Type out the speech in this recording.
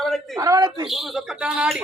வரவழைத்து சொக்கட்டான் ஆடி.